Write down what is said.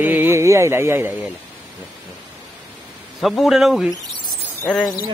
ଏ ଆଇଲା, ଏ ଆଇଲା, ଏ ଆଇଲା। ସବୁ ଗୁଟେ ନବୁ କି? ଆରେ।